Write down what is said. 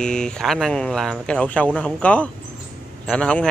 Khả năng là cái độ sâu nó không có, sợ nó không.